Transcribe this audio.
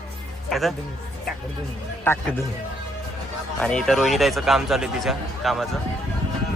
टाक. आणि इथं रोहिणीताईचं काम चालू आहे, तिच्या कामाचं.